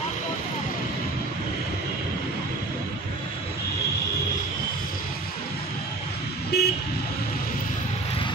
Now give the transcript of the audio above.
(no speech)